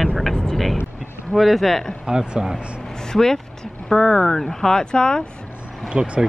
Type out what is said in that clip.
For us today. What is it? Hot sauce. Swift Burn hot sauce? It looks like